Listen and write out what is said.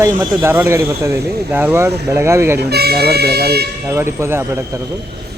ಮತ್ತು ಧಾರವಾಡ ಗಾಡಿ ಬರ್ತದೆ ಇಲ್ಲಿ. ಧಾರವಾಡ ಬೆಳಗಾವಿ ಗಾಡಿ ನೋಡಿ, ಧಾರವಾಡ ಬೆಳಗಾವಿ, ಧಾರವಾಡ ಡಿಪೋದೇ ಆಪ್ರೇಟ್ ಆಗ್ತಾ ಇರೋದು.